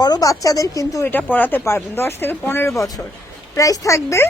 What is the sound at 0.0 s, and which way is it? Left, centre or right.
Speech, left.